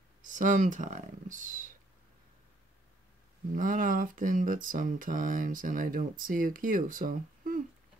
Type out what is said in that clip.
Sometimes. Not often, but sometimes, and I don't see a queue, so.